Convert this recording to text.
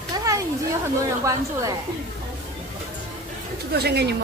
那他已经有很多人关注了。这个先给你们。